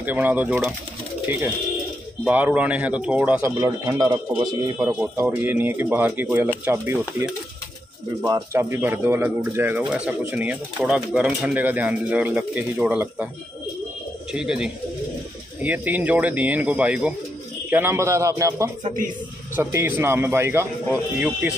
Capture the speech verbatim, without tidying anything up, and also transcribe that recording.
के बना दो जोड़ा, ठीक है। बाहर उड़ाने हैं तो थोड़ा सा ब्लड ठंडा रखो, बस यही फ़र्क होता है। और ये नहीं है कि बाहर की कोई अलग चाबी होती है, भी बाहर चाबी भर दो अलग उड़ जाएगा वो, ऐसा कुछ नहीं है। बस थोड़ा गर्म ठंडे का ध्यान लग के ही जोड़ा लगता है, ठीक है जी। ये तीन जोड़े दिए इनको भाई को। क्या नाम बताया था आपने आपका? सतीश। सतीश नाम है भाई का, और यूपी से।